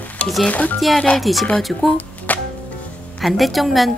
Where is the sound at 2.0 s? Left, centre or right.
Left.